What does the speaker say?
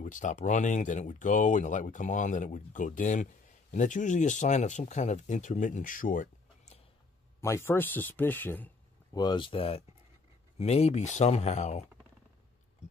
It would stop running, then it would go, and the light would come on, then it would go dim. And that's usually a sign of some kind of intermittent short. My first suspicion was that maybe somehow